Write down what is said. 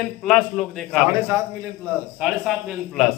Plus लोग देख रहा है। 7.5 million plus. 7.5 million plus.